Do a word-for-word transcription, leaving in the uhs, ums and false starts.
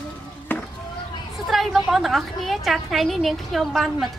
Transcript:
សួស្តីបងប្អូនទាំងអស់គ្នាចាថ្ងៃនេះនាងខ្ញុំបានមក